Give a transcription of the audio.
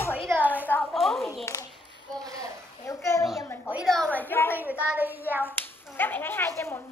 Hủy đơn con không có. Thì ok, bây giờ mình hủy đơn rồi trước khi người ta đi giao. Các bạn hãy hai cho mọi.